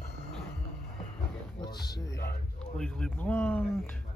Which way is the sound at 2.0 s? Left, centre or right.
Left.